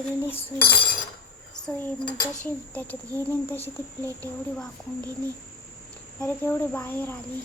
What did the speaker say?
गेलेली सुई सुई मग जशी त्याच्यात गेली आणि तशी ती प्लेट एवढी वाकून गेली, डायरेक्ट एवढी बाहेर आली.